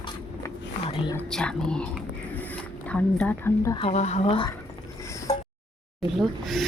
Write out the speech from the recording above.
আর এই হচ্ছে আমি, ঠান্ডা ঠান্ডা হাওয়া হাওয়া। এগুলো।